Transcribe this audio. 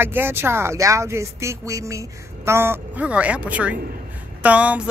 I got y'all. Y'all just stick with me. Here go apple tree. Thumbs